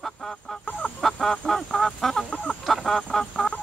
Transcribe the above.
(no speech)